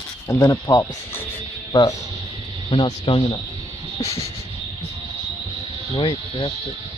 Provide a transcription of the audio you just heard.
And then it pops. But we're not strong enough. Wait, we have to.